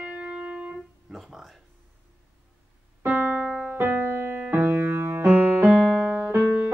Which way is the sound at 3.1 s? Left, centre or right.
Right.